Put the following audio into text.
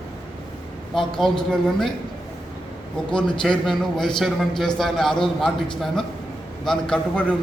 మా కౌన్సిలర్లని ఒక్కొక్కరిని chairman, vice chairman చేస్తానని ఆ రోజు మాట ఇచ్చినాను. దానికి కట్టుబడి.